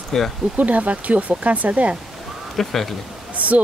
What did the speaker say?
Yeah. We could have a cure for cancer there. Definitely. So